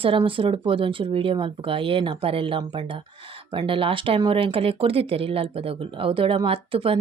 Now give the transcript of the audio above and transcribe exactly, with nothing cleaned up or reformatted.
ಮೊಸರ ಮೊಸರುಡು ಪೋದು ಒಂಚೂರು ವೀಡಿಯೋ ಮಲ್ಪುಗ ಏನ ಪರೆಲ್ಲ ಪಂಡ ಪಂಡ ಲಾಸ್ಟ್ ಟೈಮ್ ಅವ್ರು ಎಂಕಲೆ ಕೊರ್ದಿತ್ತೆರ್ ಇಲ್ಲಲ್ಪದಗುಲು ಅವು ದೊಡ ಅತ್ತು.